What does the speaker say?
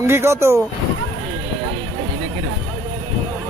লুঙ্গি কত?